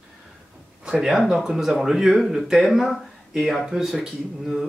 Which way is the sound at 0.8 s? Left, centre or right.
Centre.